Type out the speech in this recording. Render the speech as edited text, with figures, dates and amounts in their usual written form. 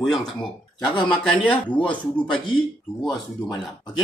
Goyang tak mau. Cara makan dia, 2 sudu pagi, 2 sudu malam. Okey.